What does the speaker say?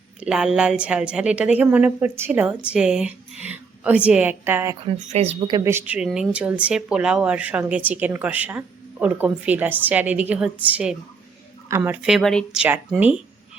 লাল লাল ঝাল ঝাল। এটা দেখে মনে পড়ছিল যে ওই যে একটা এখন ফেসবুকে বেশ ট্রেন্ডিং চলছে, পোলাও আর সঙ্গে চিকেন কষা, ওরকম ফিল আসছে। আর এদিকে হচ্ছে আমার ফেভারিট চাটনি।